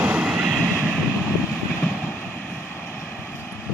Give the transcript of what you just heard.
(no speech)